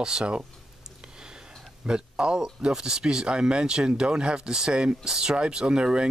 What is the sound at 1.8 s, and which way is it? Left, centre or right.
Speech, centre.